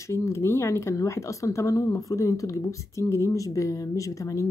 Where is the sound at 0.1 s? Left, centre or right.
Left.